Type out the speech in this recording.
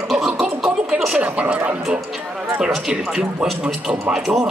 ¿Cómo que no será para tanto? Pero si el tiempo es nuestro mayor